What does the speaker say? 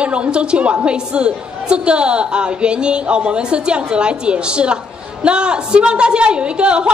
龙中秋晚会是这个原因哦，我们是这样子来解释啦。那希望大家有一个。